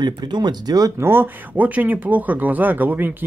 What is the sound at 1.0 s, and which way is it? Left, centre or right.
Speech, right.